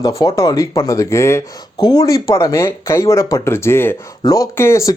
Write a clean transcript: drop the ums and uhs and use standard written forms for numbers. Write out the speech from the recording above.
அந்த ஃபோட்டோவை லீக் பண்ணதுக்கு கூலி படமே கைவிடப்பட்டுருச்சு. லோகேஷ்.